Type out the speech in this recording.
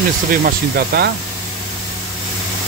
Sobie Machine Data.